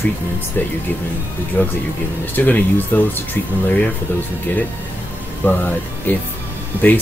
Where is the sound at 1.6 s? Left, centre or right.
Left.